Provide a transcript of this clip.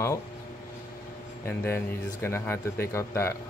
Out, and then you're just gonna have to take out that